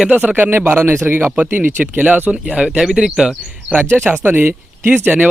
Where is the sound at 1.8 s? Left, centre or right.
Right.